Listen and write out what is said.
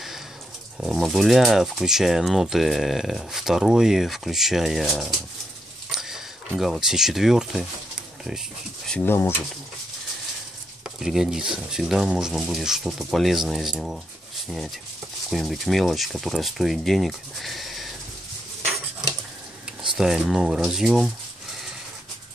Модуля, включая ноты 2, включая Galaxy 4. То есть всегда может пригодиться, всегда можно будет что-то полезное из него снять. Какую-нибудь мелочь, которая стоит денег. Ставим новый разъем.